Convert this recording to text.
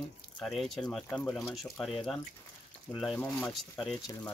Qariya Chilmatdan bo'laman. Shu qariyadan Mulla Imom masjidi qariya Chilmat.